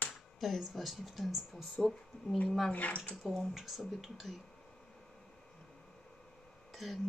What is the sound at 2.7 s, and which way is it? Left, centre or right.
Speech, left.